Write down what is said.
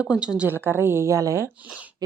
కొంచెం జీలకర్ర వేయాలి.